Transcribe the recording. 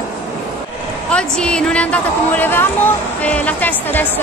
Oggi non è andata come volevamo, la testa adesso